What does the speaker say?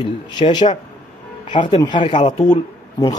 الشاشة حرارة المحرك على طول.